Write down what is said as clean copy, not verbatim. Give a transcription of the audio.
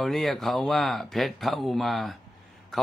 เรียกเขาว่าเพชรพระอุมา เขา